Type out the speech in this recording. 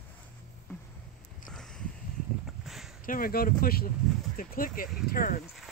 Time I go to push to click it, he turns.